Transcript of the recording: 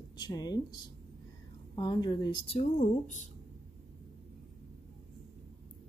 Chains under these two loops.